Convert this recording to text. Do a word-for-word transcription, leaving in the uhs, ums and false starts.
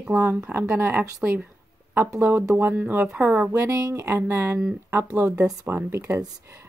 Long. I'm gonna actually upload the one of her winning and then upload this one because